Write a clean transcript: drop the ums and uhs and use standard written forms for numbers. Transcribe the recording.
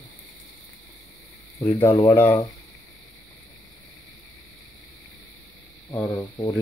उरीद दाल वड़ा और।